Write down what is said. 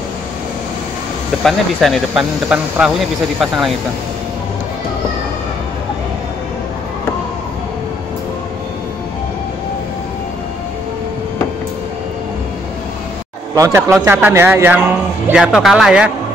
Depannya bisa nih, depan perahunya bisa dipasang lagi tuh. Loncat-loncatan ya, yang jatuh kalah ya.